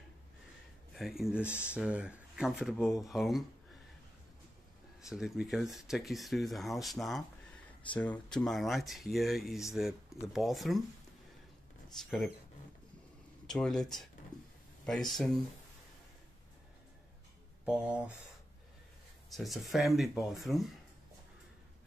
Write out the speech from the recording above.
In this comfortable home. So let me go take you through the house now. So to my right here is the bathroom. It's got a toilet, basin, bath. So it's a family bathroom.